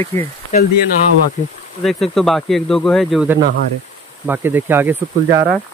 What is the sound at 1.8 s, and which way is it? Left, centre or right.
Speech, centre.